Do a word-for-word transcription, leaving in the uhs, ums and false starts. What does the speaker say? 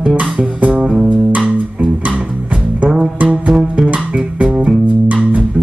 (no speech)